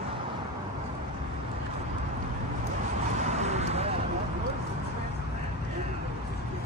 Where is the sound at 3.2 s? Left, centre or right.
Centre.